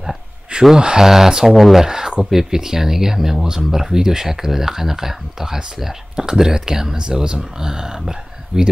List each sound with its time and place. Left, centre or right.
0.7 s speech: centre
1.9 s speech: centre